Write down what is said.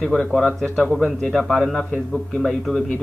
করে করার চেষ্টা করবেন, যেটা পারেন না ফেসবুক কিংবা ইউটিউবে ভিডিও।